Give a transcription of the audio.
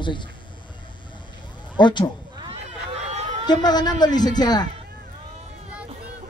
6, 8. ¿Quién va ganando, licenciada?